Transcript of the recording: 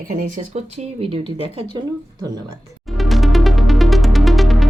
এখানেই শেষ করছি। ভিডিওটি দেখার জন্য ধন্যবাদ।